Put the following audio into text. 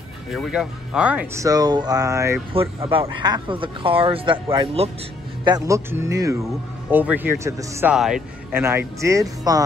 Here we go. All right, so I put about half of the cars that looked new over here to the side, and I did find